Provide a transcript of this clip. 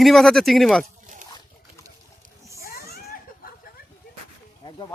চিংড়ি মাছ আছে, চিংড়ি মাছ।